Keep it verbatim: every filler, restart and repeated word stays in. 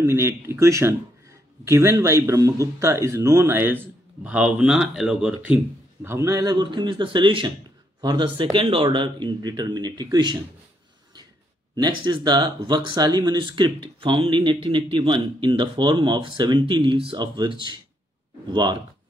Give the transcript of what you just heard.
Equation given by Brahmagupta is known as Bhavana algorithm. Bhavana algorithm is the solution for the second order indeterminate equation. Next is the Vaksali manuscript found in eighteen eighty-one in the form of seventy leaves of birch bark.